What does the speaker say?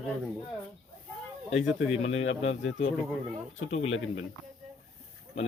গরু কিনবো। এই জাতেরই, মানে আপনার যেহেতু ছোট গরু কিনবো। ছোটগুলা কিনবেন। মানে।